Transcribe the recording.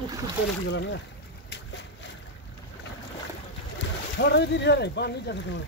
ଗଲା ନା। ଛାଡ଼ ରେ, ବାନ୍ଧି।